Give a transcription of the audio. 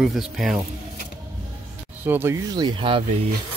Move this panel. So they'll usually have a